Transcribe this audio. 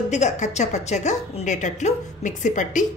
కొద్దిగా కచ్చపచ్చగా ఉండేటట్లు మిక్సీ పట్టి.